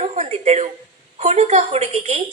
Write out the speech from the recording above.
ಹೊಂದಿದ್ದಳು. ಹುಡುಗ ಹುಡುಗಿಗೆ.